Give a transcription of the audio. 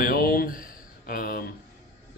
My own.